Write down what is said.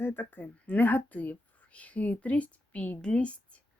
Це таке негатив, хитрість, підлість.